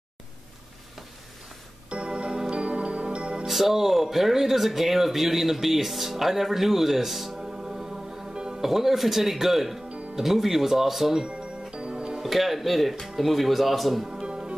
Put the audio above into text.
So, apparently there's a game of Beauty and the Beast. I never knew this. I wonder if it's any good. The movie was awesome. Okay, I admit it. The movie was awesome.